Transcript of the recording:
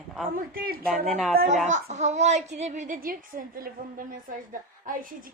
Al. Pamuk değil Benden hatıra. Hava ikide bir de diyor ki senin telefonunda mesajda. Ayşecik.